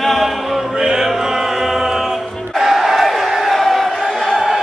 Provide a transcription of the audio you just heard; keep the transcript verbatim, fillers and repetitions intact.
River.